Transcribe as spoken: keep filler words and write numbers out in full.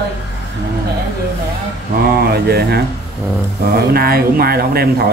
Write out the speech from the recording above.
Mẹ về mẹ. Ồ, là về hả? Ừ. Rồi bữa nay cũng may là không đem điện thoại.